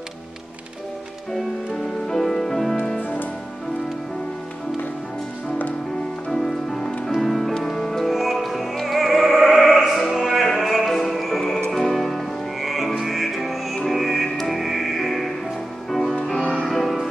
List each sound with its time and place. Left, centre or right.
2.0 s music: centre
3.0 s music: left
6.3 s music: centre